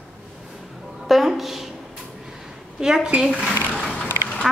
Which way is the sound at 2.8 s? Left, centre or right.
Centre.